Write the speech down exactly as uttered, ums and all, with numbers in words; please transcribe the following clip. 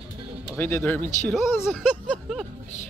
O vendedor mentiroso.